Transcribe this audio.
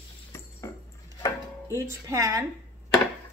Each pan.